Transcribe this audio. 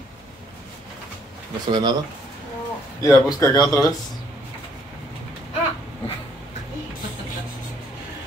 ¿No se ve nada? No. Ya, busca acá otra vez. Ah.